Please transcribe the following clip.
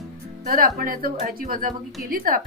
तर आपण ह्याची वजाबाकी केली तर.